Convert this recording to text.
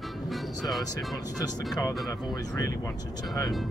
So I said, well, it's just the car that I've always really wanted to own.